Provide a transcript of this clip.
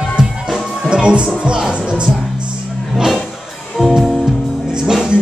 The most surprise of attacks. And it's with you.